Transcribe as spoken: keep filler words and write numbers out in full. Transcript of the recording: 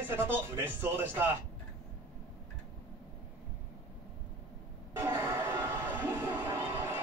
せたと嬉しそうでした。